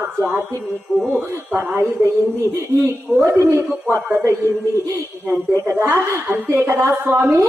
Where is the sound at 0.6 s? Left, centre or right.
Centre.